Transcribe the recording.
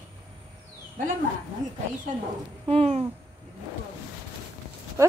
ಬಲಮ್ಮ, ನಂಗೆ ಕೈ ಸಹ ನೋವು. ಹ್ಞೂ.